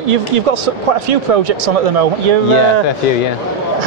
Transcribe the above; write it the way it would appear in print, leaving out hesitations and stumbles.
You've got quite a few projects on at the moment. Yeah, a fair few, yeah.